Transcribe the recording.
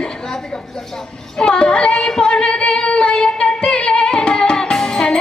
மாலை பொழுதின் மயக்கத்திலே.